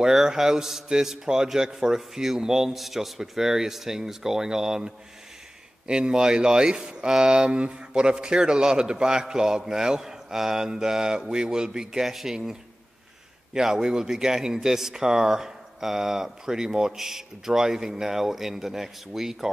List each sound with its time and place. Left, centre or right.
0.0 s speech: centre
13.5 s speech: centre